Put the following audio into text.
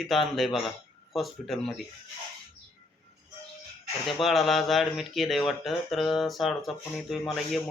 तिथं आणलंय बघा हॉस्पिटलमध्ये. तर त्या बाळाला आज ॲडमिट केलंय वाटतं. तर साडूचा फोन येतोय मला ये.